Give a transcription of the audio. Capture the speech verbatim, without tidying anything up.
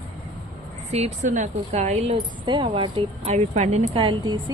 Seeds నాకు కాయలు వస్తే వాటి అవి పండిన కాయలు తీసి.